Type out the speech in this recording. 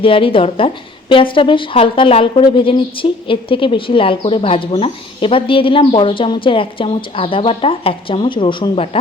দেওয়ারই দরকার। পেঁয়াজটা বেশ হালকা লাল করে ভেজে নিচ্ছি, এর থেকে বেশি লাল করে ভাজবো না। এবার দিয়ে দিলাম বড় চামচের 1 চামচ আদা বাটা, 1 চামচ রসুন বাটা।